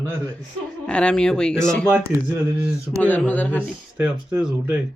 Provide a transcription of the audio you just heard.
আর আমিও বই গেছি। Like my kids, they just মজার মজার খানি। Stay upstairs all day.